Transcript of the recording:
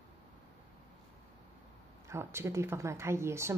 好，这个地方呢，它也是。